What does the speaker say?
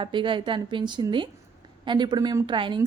హ్యాపీగా అయితే అనిపించింది. అండ్ ఇప్పుడు మేము ట్రైనింగ్.